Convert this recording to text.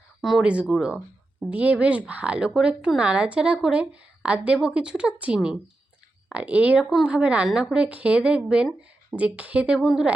মরিচ গুঁড়ো। দিয়ে বেশ ভালো করে একটু নাড়াচাড়া করে আর দেবো কিছুটা চিনি। আর এইরকমভাবে রান্না করে খেয়ে দেখবেন যে খেতে বন্ধুরা।